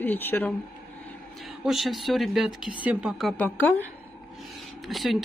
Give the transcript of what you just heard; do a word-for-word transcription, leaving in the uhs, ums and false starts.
Вечером. В общем, все, ребятки, всем пока-пока. Сегодня.